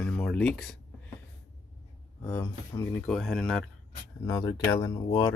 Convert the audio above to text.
Any more leaks. I'm gonna go ahead and add another gallon of water.